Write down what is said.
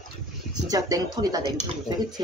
진짜 냉털이다, 냉털. 그치?